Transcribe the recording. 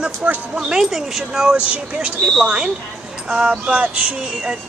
And of course, the main thing you should know is she appears to be blind, but she